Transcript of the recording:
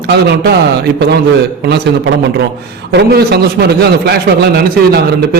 அதுக்கு இப்போதான் வந்து ஒன்றா சேர்ந்து படம் பண்ணுறோம். ரொம்பவே சந்தோஷமா இருக்குது. அந்த ஃப்ளாஷ்பேக்லாம் நினச்சி நாங்கள் ரெண்டு பேரும்.